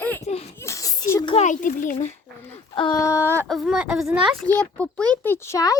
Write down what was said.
Чекайте, блін. В нас є попити чай.